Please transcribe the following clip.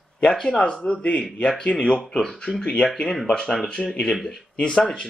Yakin azlığı değil, yakin yoktur. Çünkü yakinin başlangıcı ilimdir. İnsan için